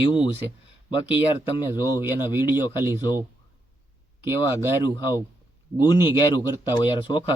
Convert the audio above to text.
જીવવું છે. બાકી યાર તમે જોવ એના વિડીયો ખાલી જોવ, કેવા ગારું હાવ ગુની ગારું કરતા હોય યાર, ચોખા.